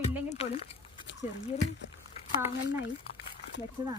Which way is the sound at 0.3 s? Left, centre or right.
Left.